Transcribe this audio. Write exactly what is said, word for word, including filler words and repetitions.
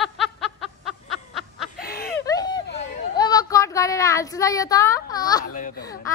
ओ म कट गरेर हाल्छु ल यो त। हाल यो त।